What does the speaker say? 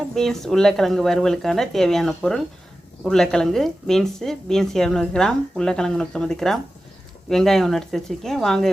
Beans உருளைக்கிழங்கு வறுவலுக்கான தேவையான பொருள்: உருளைக்கிழங்கு, பீன்ஸு 200 கிராம், உருளைக்கிழங்கு 150 கிராம், வெங்காயம் ஒன்று எடுத்து வச்சுருக்கேன். வாங்க.